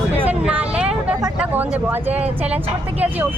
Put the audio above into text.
Sir, নালের ব্যাপারটা কোন দেবো যে চ্যালেঞ্জ করতে গিয়ে যে।